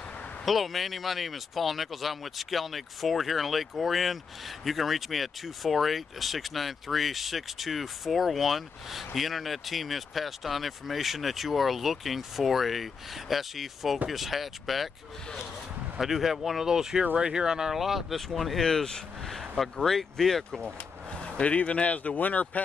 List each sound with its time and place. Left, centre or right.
0.5 s speech: centre
16.0 s speech: centre
20.6 s speech: left